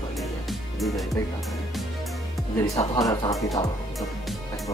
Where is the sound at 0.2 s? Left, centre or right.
Centre.